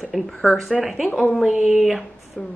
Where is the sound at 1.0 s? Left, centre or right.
Left.